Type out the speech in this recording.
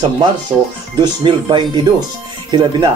Sa Marso 2022. Hilabi na.